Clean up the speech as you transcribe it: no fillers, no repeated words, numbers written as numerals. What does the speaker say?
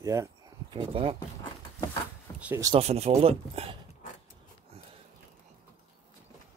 Yeah, grab that. Stick the stuff in the folder.